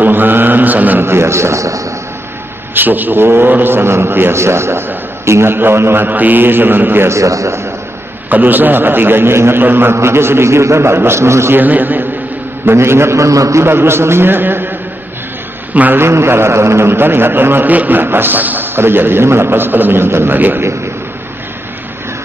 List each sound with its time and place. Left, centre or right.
0.0 s mantra: right
1.0 s a man's voice: right
2.7 s a man's voice: right
4.4 s a man's voice: right
6.0 s a man's voice: right
7.1 s a man's voice: right
8.3 s a man's voice: right
9.9 s a man's voice: right
11.5 s a man's voice: right
12.7 s a man's voice: right
13.7 s a man's voice: right
16.0 s a man's voice: right
18.8 s a man's voice: right
20.3 s a man's voice: right